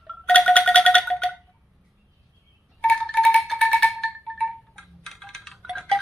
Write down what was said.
(no speech)